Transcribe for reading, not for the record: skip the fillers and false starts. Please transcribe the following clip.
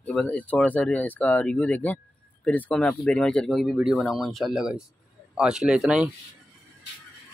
ये बस थोड़ा सा इसका रिव्यू देख लें, फिर इसको मैं आपकी बेरी वाली चरखियों की भी वीडियो बनाऊंगा इंशाल्लाह गाइस। आज के लिए इतना ही।